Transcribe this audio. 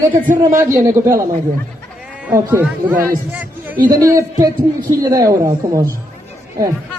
Neka crna magija, nego bela magija. Ok, dogovorili smo se. I da nije 5000 eura, ako može. E.